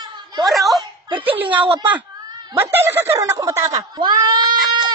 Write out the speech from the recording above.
Tuara oh, perting lingawa pa. Bantay na ka karon akong bata ka. Wow!